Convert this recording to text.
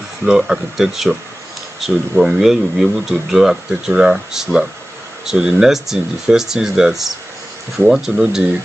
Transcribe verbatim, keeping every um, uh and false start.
Floor architecture. So from here you'll be able to draw architectural slab. So the next thing, the first thing is that if you want to know the